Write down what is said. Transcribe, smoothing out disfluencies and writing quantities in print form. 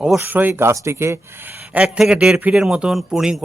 অবশ্যই গাছটিকে 1 থেকে 1.5 ফিটের মতন প্রুনিং।